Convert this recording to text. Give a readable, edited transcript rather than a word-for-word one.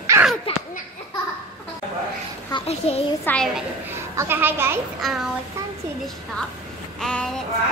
Ah, tak nak. Okay, you sorry. Okay, hi guys. Welcome to the shop, and it's